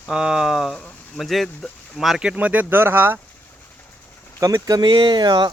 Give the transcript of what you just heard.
म्हणजे मार्केटमध्ये दर हा कमीत कमी.